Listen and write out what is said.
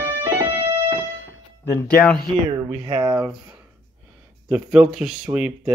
Then down here we have the filter sweep.